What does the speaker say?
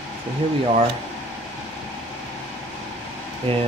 So here we are in